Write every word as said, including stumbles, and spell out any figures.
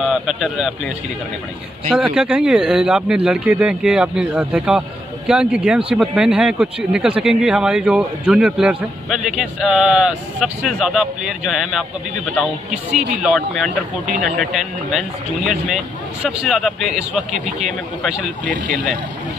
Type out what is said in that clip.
बेहतर प्लेयर्स के लिए करने पड़ेंगे। सर, क्या कहेंगे, आपने लड़के देखे, आपने देखा, क्या इनकी गेम से मुतमईन है, कुछ निकल सकेंगे हमारे जो जूनियर प्लेयर्स हैं? वेल देखें, सबसे ज़्यादा प्लेयर जो है, मैं आपको अभी भी बताऊं, किसी भी लॉट में under fourteen, under ten, men's, juniors में सबसे ज़्यादा प्लेयर इस वक्त के पी के में प्रोफेशनल प्लेयर खेल रहे हैं।